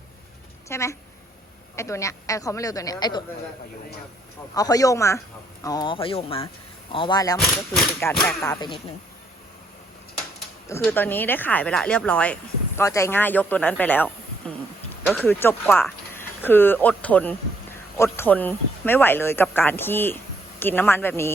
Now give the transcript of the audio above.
ใช่ไหม ไอตัวเนี้ยไอเขาไม่เร็วตัวเนี้ยไอตัว อ๋อเขาโยงมา อ๋อเขาโยงมา อ๋อว่าแล้วมันก็คือเป็นการแตกตาไปนิดนึง ก็คือตอนนี้ได้ขายไปละเรียบร้อย ก็ใจง่ายยกตัวนั้นไปแล้ว ก็คือจบกว่า คืออดทน อดทนไม่ไหวเลยกับการที่กินน้ำมันแบบนี้